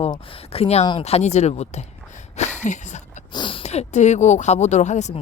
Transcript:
그냥 다니지를 못해. 그래서 들고 가보도록 하겠습니다.